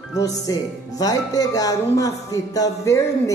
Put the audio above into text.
Você vai pegar uma fita vermelha.